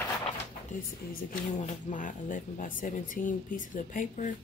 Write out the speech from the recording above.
This is again one of my 11 by 17 pieces of paper.